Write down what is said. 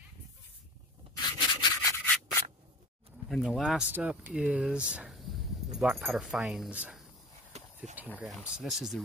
And the last up is the Blackpowder Fines, 15 grams. So this is the